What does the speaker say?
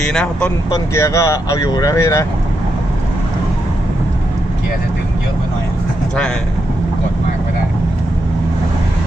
ดีนะต้นเกียร์ก็เอาอยู่นะพี่นะ เกียร์จะดึงเยอะไปหน่อย ใช่ กดมากไม่ได้